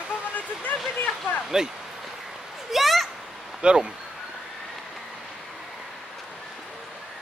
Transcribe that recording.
We komen natuurlijk net bij die achtbaan. Nee. Ja! Daarom.